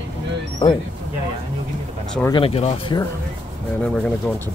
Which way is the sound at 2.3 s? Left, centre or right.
Left.